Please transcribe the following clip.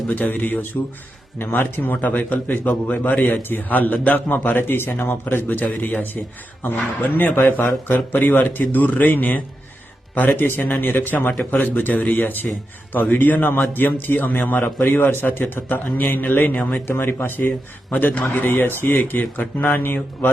બજાવી રહ્યો છું અને મારથી મોટા ભાઈ કલ્પેશ બાબુભાઈ બારૈયા, જે હાલ લદ્દાખમાં ભારતીય સેનામાં ફરજ બજાવી રહ્યા છે. આમ અમે બંને ભાઈ ઘર પરિવારથી દૂર રહીને ભારતીય સેનાની રક્ષા માટે ફરજ બજાવી રહ્યા છે. તો આ વિડીયોના માધ્યમથી અમે અમારા પરિવાર સાથે થતા અન્યાયને લઈને અમે તમારી પાસે મદદ માંગી રહ્યા છીએ કે ઘટનાની વાત.